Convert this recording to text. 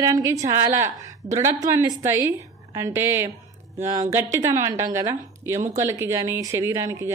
శరీరానికి చాలా దృఢత్వాన్ని ఇస్తాయి. అంటే గట్టితనం అంటాం కదా, ఎముకలకి కానీ శరీరానికి.